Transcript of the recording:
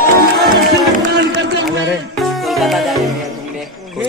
कहाँ जा रहे? कोलकाता जा रहे हैं भैया घूमने।